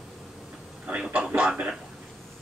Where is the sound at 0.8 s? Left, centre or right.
Centre.